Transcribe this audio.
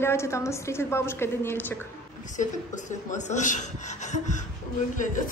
Там нас встретит бабушка и Даниэльчик. Все так после массажа выглядят.